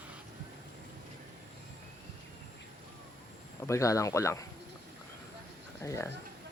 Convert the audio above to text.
Pabagalan ko lang. Ayan.